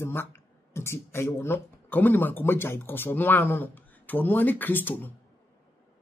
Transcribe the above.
Ma nti ɛyɛ ɔno ka wɔn nim ankɔmɔ gyae because ɔno ano no nti ɔno ano ne Kristo no.